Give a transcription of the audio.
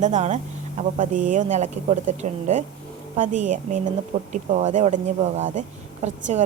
അപ്പോൾ പതിയെ ഒന്ന് ഇളക്കി കൊടുത്തിട്ടുണ്ട്. പതിയെ മീനൊന്ന് പൊട്ടിപ്പോകാതെ ഉടഞ്ഞു പോകാതെ കുറച്ച്.